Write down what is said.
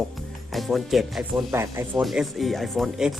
6 iPhone 7 iPhone 8 iPhone SE iPhone X.